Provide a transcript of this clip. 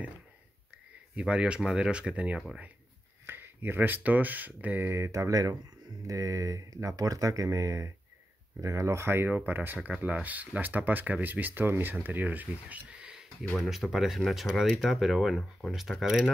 Y varios maderos que tenía por ahí. Y restos de tablero de la puerta que me regaló Jairo para sacar las tapas que habéis visto en mis anteriores vídeos. Y bueno, esto parece una chorradita, pero bueno, con esta cadena.